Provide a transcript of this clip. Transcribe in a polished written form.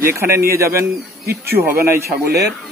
যেখানে নিয়ে যাবেন কিচ্ছু হবে না এই ছাগলের।